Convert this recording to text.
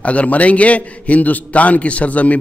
अगर मरेंगे हिंदुस्तान की सरजमीन।